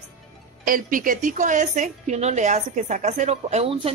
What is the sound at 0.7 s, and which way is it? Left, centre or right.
A woman's voice, right.